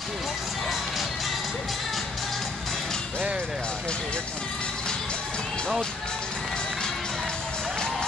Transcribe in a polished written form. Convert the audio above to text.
There they are. Okay, here comes. No.